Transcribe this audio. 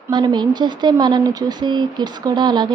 మనం ఏం చేస్తే మనల్ని చూసి కిడ్స్ కూడా అలాగే.